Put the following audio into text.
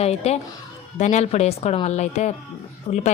అయితే ధనియాల పొడి వేసుకోవడం వల్ల అయితే ఉల్లిపాయ.